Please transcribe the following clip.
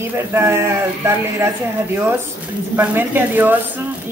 ¿Verdad? Darle gracias a Dios, principalmente a Dios.